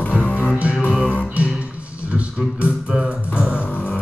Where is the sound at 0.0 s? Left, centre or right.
Left.